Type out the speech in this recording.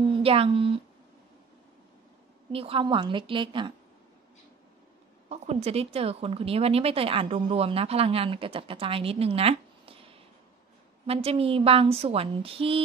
ยัง มีความหวังเล็กๆอ่ะ ว่าคุณจะได้เจอคนคนนี้วันนี้ใบเตยอ่านรวมๆนะพลังงานมันกระจัดกระจายนิดนึงนะ มันจะมีบางส่วนที่